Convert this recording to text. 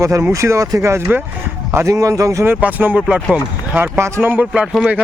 মুর্শিদাবাদ থেকে আসবে আজিমগঞ্জ জংশনের 5 নম্বর প্ল্যাটফর্ম। আর 5 নম্বর প্ল্যাটফর্মে এখান।